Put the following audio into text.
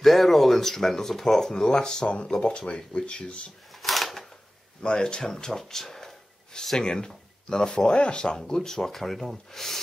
They're all instrumentals apart from the last song, Lobotomy, which is my attempt at singing. Then I thought, hey, I sound good, so I carried on.